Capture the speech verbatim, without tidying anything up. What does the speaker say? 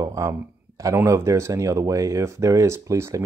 Um, I don't know if there's any other way. If there is, please let me